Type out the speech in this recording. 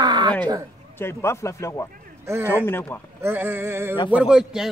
Cɛ, 2000 filɛ quoi. Cɛw minɛ quoi. Wariko ye tiɲɛ ye.